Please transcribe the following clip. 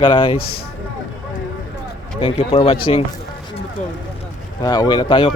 Guys. Thank you for watching. Uwi na tayo.